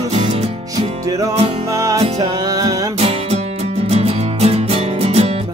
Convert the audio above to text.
She did on my time.